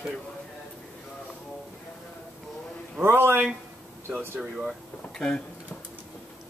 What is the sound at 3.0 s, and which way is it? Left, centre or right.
Speech, right.